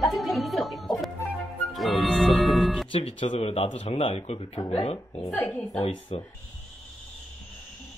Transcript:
나 지금 그냥 있으면 어때? 어, 있어. 근데 빛에 비쳐서 그래. 나도 장난 아닐걸, 그렇게 보면? 있어, 있긴 있어? 어, 있어.